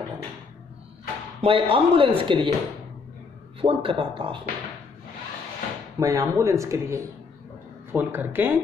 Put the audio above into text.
मैं एम्बुलेंस के लिए फोन कर रहा हूँ। मैं एम्बुलेंस के लिए फोन करके।